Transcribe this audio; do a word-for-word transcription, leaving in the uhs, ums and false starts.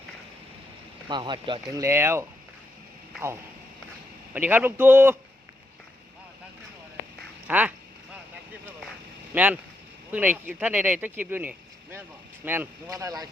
มาฮอดจอดถึงแล้ว เอา สวัสดีครับลุงตู่ ฮะ แมนเพิ่งได้ท่านใดๆตะคลิปอยู่นี่ แม่นบ่ แมน นึกว่าได้หลาย